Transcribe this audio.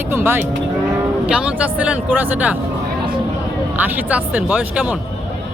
আলাইকুম ভাই, কেমন চাচ্ছিলেন কোরাসেটা? 80 চাচ্ছেন, বয়স কেমন?